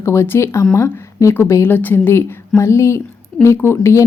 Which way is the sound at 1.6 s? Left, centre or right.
Left.